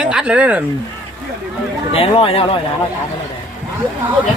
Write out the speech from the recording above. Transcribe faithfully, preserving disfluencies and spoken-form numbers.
อัดเลยนั่น แดงร้อยแล้วร้อยนะร้อยขาไปแล้วแดง